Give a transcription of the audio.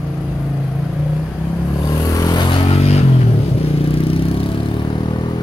(no speech)